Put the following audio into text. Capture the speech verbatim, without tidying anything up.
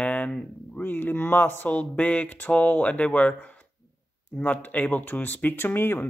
Really muscled, big, tall, and they were not able to speak to me.